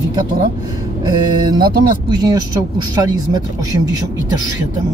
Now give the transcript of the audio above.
Natomiast później jeszcze upuszczali z 1,80 m i też się temu